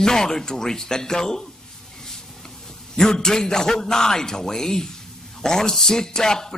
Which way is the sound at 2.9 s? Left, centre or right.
Centre.